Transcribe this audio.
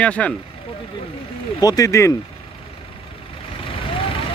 আসেন প্রতিদিন।